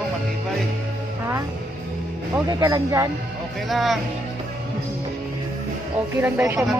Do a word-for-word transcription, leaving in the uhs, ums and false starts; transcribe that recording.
Matibay. Ha? Okay ka lang dyan? Okay lang. Okay lang daw siya mga.